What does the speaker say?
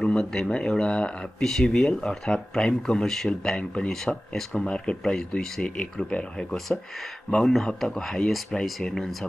मध्येमा एउटा PCBL अर्थात् prime commercial bank पनि छ। यसको मार्केट प्राइस 201 रुपियाँ रहेको छ। 52 हप्ताको हाइएस्ट प्राइस हेर्नुहुन्छ।